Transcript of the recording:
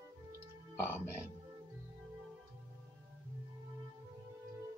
Amen.